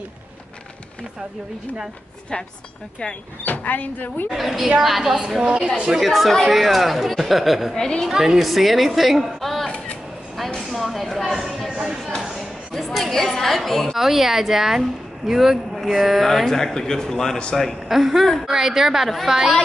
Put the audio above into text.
These are the original steps, okay? And in the winter, Look at Sophia. Ready? Can you see anything? I have a small head, guys. I can't really see anything. This thing is heavy. Oh yeah, Dad. You look good. Not exactly good for line of sight. All right, they're about to fight.